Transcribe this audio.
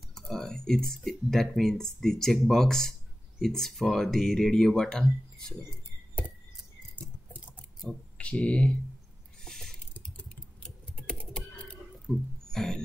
That means the checkbox, it's for the radio button. So okay,